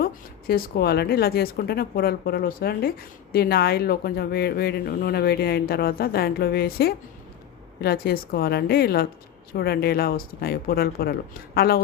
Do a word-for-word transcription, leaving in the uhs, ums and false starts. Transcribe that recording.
చేసుకోవాలండి. ఇలా చేసుకుంటేనే పొరలు పొరలు వస్తుందండి. దీన్ని ఆయిల్లో కొంచెం వేడి నూనె వేడి అయిన తర్వాత దాంట్లో వేసి ఇలా చేసుకోవాలండి. ఇలా చూడండి ఎలా వస్తున్నాయో పొరలు పొరలు. అలా.